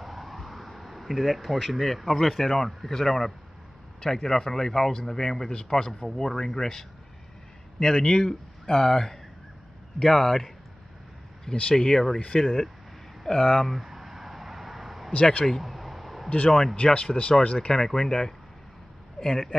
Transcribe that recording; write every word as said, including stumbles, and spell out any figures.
Into that portion there. I've left that on because I don't want to take that off and leave holes in the van where there's possible for water ingress. Now the new uh, guard, you can see here, I've already fitted it, um, is actually designed just for the size of the Camec window, and it